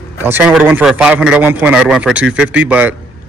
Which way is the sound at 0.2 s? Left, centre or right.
Centre.